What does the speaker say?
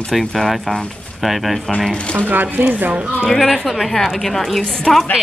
Thing that I found very, very funny. Oh God, please don't. You're going to flip my hair out again, aren't you? Stop it!